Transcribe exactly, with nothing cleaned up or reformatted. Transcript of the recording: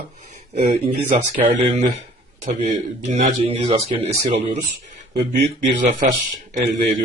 e, İngiliz askerlerini, tabii binlerce İngiliz askerini esir alıyoruz ve büyük bir zafer elde ediyoruz.